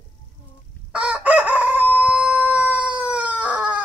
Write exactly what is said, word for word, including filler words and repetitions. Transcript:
(no speech)